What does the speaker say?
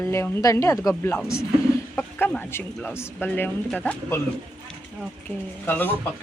భలే ఉందండి. అదిగో బ్లౌజ్, పక్క మ్యాచింగ్ బ్లౌజ్ భలే ఉంది కదా. పళ్ళు. ఓకే. కలర్ కూడా పక్క.